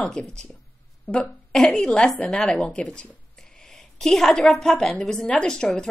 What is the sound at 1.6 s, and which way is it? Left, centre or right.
A woman's voice, centre.